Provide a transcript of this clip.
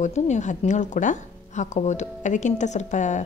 ನೀವು 17 ಕೂಡ ಹಾಕ್ಕೋಬೋದು. ಅದಕ್ಕಿಂತ ಸ್ವಲ್ಪ.